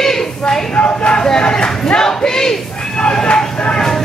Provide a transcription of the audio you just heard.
Right? No peace!